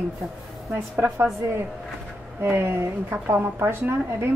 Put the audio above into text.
Mas para fazer, encapar uma página é bem